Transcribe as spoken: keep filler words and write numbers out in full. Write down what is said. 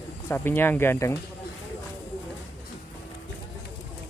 Sapinya ganteng.